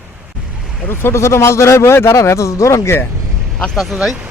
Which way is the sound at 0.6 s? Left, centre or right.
Centre.